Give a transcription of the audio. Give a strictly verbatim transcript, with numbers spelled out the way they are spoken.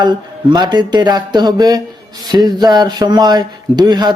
মাটিতে রাখতে হবে। সিজদার সময় দুই হাত।